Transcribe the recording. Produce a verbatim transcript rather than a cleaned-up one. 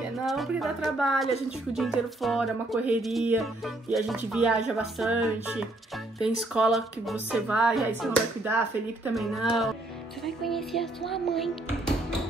Não, porque dá trabalho, a gente fica o dia inteiro fora, é uma correria, e a gente viaja bastante. Tem escola que você vai, aí você não vai cuidar, Felipe também não. Você vai conhecer a sua mãe.